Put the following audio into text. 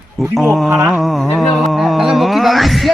দিব ভাড়া। তাহলে মোক কি বাবু?